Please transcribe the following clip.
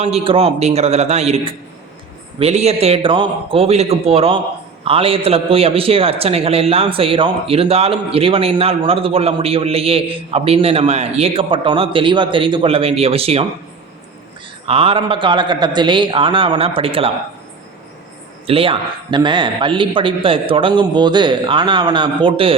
உள்வாங்கிக்கிறோம் அப்படிங்கிறதுல தான் இருக்குது. வெளியே தேடுறோம், கோவிலுக்கு போகிறோம், ஆலயத்தில் போய் அபிஷேக அர்ச்சனைகள் எல்லாம் செய்கிறோம், இருந்தாலும் இறைவனையினால் உணர்ந்து கொள்ள முடியவில்லையே அப்படின்னு நம்ம இயக்கப்பட்டோம்னா தெளிவாக தெரிந்து கொள்ள வேண்டிய விஷயம், ஆரம்ப காலகட்டத்திலே ஆனாவனா படிக்கலாம் இல்லையா? நம்ம பள்ளி படிப்பை தொடங்கும் போது ஆனாவனா போட்டு.